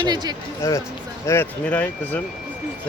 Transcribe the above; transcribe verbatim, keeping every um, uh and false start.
Dönecek Evet. Evet Miray kızım.